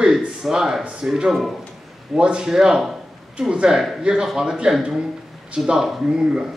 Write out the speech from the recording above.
慈爱随着我，我且要住在耶和华的殿中，直到永远。